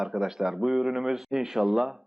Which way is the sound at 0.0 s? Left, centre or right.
Centre.